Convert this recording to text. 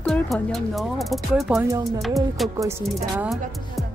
복골 번영로를 걷고 있습니다.